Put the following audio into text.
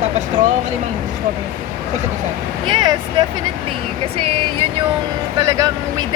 Tapos strong, ano yung mga discover niyo sa isa't isa? Yes, definitely. Kasi yun yung talagang we